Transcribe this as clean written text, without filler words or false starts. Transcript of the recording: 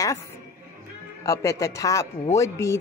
Up at the top would be